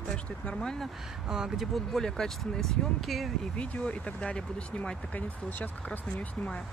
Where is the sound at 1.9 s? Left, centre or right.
Centre.